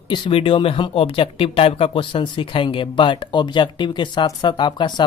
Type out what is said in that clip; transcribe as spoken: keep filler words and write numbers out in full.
इस वीडियो में हम ऑब्जेक्टिव टाइप का क्वेश्चन सीखेंगे, बट ऑब्जेक्टिव के साथ साथ आपका सब।